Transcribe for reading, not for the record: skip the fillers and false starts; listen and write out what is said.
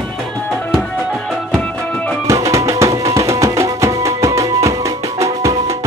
(no speech)